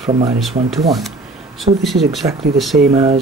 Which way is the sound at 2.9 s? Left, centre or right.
Right.